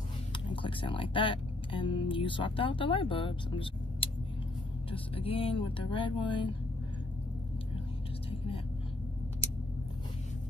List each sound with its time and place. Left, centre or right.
0.3 s speech: centre